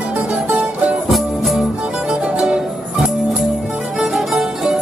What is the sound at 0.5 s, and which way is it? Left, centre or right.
Music, right.